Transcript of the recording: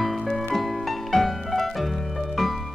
(no speech)